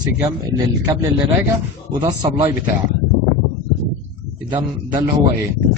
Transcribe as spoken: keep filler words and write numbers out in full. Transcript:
الجنب للكابل اللي راجع، وده ال supply بتاعك، ده ده اللي هو إيه.